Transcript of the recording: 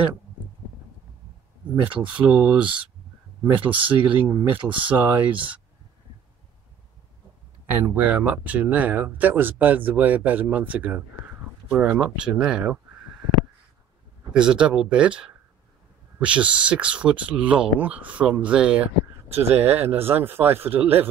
Metal floors, metal ceiling, metal sides. And where I'm up to now, that was by the way about a month ago. Where I'm up to now, there's a double bed, which is 6 foot long from there to there, and as I'm 5'11",